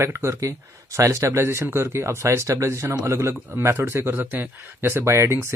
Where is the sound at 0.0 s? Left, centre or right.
Right.